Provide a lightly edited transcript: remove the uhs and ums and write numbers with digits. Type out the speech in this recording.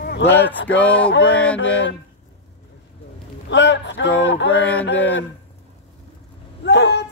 Let's go, Brandon. Let's go, Brandon. Let's